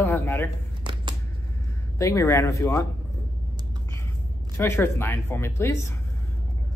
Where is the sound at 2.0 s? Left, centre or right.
Centre.